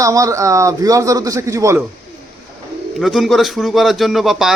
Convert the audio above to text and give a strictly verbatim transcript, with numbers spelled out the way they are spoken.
আমার ভিউয়ার্সদের উদ্দেশ্যে কিছু বলো, নতুন করে শুরু করার জন্য বা।